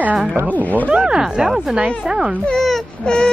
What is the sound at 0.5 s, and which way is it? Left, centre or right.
Speech, left.